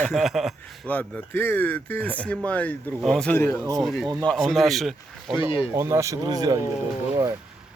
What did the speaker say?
Ладно, ты снимай другое. А он, смотри, О, смотри, смотри, кто едет. Он наши друзья едут. Давай.